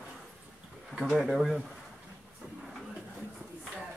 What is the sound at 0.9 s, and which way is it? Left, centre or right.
Speech, centre.